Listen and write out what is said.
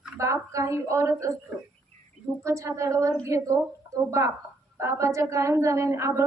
बाप काही औरच असतो. दुःख छाताडावर घेतो तो बाप. बापाच्या कायम जाण्याने आभाळ.